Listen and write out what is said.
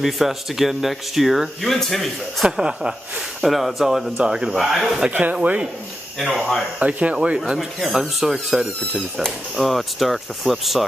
Timmyfest again next year. You and Timmyfest. I know, that's all I've been talking about. I can't wait. In Ohio. I can't wait. I'm so excited for Timmyfest. Oh, it's dark. The flips suck.